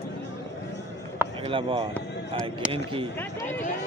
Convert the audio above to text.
अगला बॉल आए गेंद की।